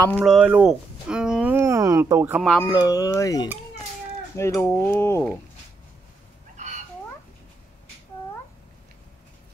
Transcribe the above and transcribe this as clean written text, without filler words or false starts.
ำเลยลูก ตูดขมำเลย ไม่รู้